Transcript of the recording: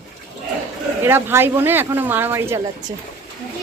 এরা ভাই বোনে এখনো মারামারি চালাচ্ছে।